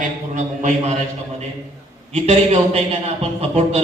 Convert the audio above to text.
आहेत पूर्ण मुंबई महाराष्ट्रामध्ये. इतरही व्यावसायिकांना आपण सपोर्ट करत.